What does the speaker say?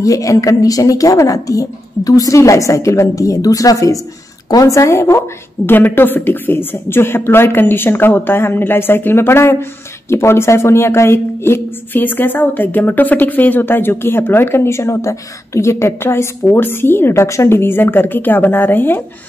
ये N condition ही क्या बनाती है, दूसरी लाइफ साइकिल बनती है। दूसरा फेज कौन सा है, वो गैमेटोफिटिक फेज है, जो हेप्लॉइड कंडीशन का होता है। हमने लाइफ साइकिल में पढ़ा है कि पॉलीसाइफोनिया का एक फेज कैसा होता है, गैमेटोफिटिक फेज होता है, जो कि हेप्लॉइड कंडीशन होता है। तो ये टेट्रास्पोर्स ही रिडक्शन डिवीजन करके क्या बना रहे हैं,